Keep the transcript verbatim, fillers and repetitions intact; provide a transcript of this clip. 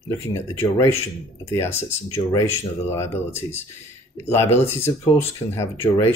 looking at the duration of the assets and duration of the liabilities. Liabilities, of course, can have a duration.